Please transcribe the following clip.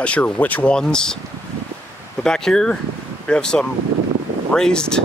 Not sure which ones. But back here, we have some raised